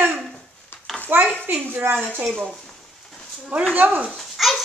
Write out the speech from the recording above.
White things are on the table. What are those?